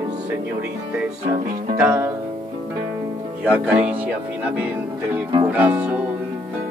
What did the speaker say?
Señorita, es amistad y acaricia finamente el corazón.